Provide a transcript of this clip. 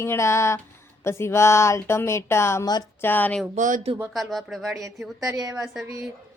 રીંગણા, પછી વાલ, ટમેટા, મરચાં ને એવું બધું બકાલું આપણે વાડીએથી ઉતારી આવ્યા સવી.